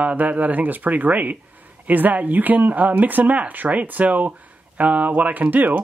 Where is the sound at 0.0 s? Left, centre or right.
Right.